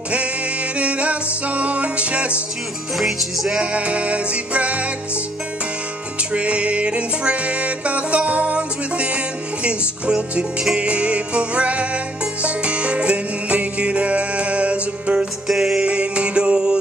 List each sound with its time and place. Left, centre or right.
0.7 s music: right
3.0 s music: centre
3.7 s music: right
6.3 s music: right
15.4 s music: centre
15.8 s music: right